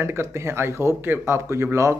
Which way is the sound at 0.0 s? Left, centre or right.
Right.